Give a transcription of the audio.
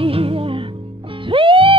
Sweet.